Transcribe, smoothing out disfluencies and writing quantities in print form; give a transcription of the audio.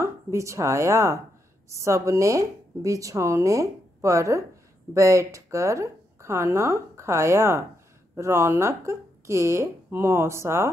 बिछाया। सबने बिछौने पर बैठकर खाना खाया। रौनक के मौसा।